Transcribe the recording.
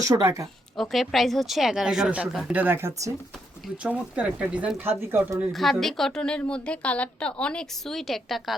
টাকা। ওকে, প্রাইস হচ্ছে 1100 টাকা। এটা দেখাচ্ছি, খুবই চমৎকার একটা ডিজাইন, খাদি কটনের। খাদি কটনের মধ্যে কালারটা অনেক সুইট একটা।